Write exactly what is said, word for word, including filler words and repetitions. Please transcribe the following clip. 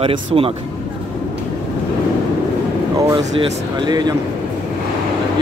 Рисунок. Вот здесь Ленин.